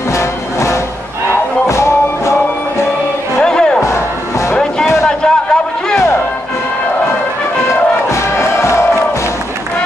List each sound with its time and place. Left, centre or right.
0.1 s music: left
3.3 s music: centre
3.8 s music: left
5.0 s a sound: centre
8.1 s crowd: left